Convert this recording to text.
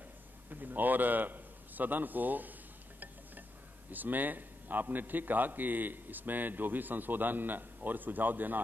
और सदन को इसमें आपने ठीक कहा कि इसमें जो भी संशोधन और सुझाव देना।